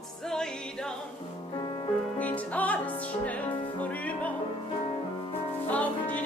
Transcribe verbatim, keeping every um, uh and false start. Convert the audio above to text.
Sei Dank geht alles schnell vorüber, auch die